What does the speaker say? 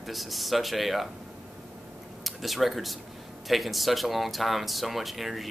This is such a, this record's taken such a long time and so much energy.